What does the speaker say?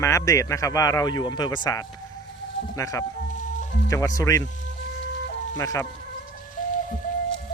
มาอัปเดตนะครับว่าเราอยู่อำเภอปราสาท นะครับ จังหวัดสุรินทร์ นะครับ